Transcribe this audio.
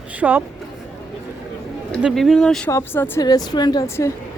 Shop, এদের বিভিন্ন ধরনের শপস আছে, রেস্টুরেন্ট আছে।